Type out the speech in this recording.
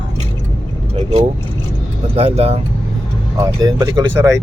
Okay, go. Dahan lang. Then balik ulit sa right.